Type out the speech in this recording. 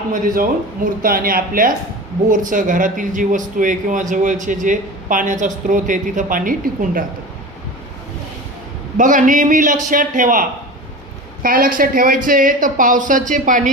आतमध्ये जाऊन मुरतं आणि आपल्या बोरचं, घरातील जी वस्तू आहे किंवा जवळचे जे पाण्याचा स्रोत आहे, तिथं पाणी टिकून राहतं. बघा, नेहमी लक्षात ठेवा. काय लक्षात ठेवायचं आहे? तर पावसाचे पाणी.